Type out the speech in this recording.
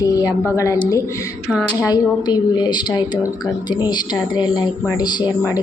ಹಬ್ಬಗಳಲ್ಲಿ. I hope ಈ video ಇಷ್ಟ ಆಯಿತು ಅಂದ್ಕೊತೀನಿ. ಇಷ್ಟ ಆದರೆ ಲೈಕ್ ಮಾಡಿ, ಶೇರ್ ಮಾಡಿ.